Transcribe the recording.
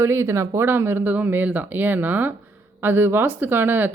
இது நான் போடாமல் இருந்ததும் மேல் தான். ஏன்னா அது வாஸ்துக்கான.